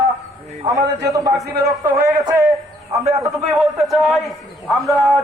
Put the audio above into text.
আমাদের যেহেতু মাগরিবের রক্ত হয়ে গেছে, আমরা এতটুকুই বলতে চাই, আমরা।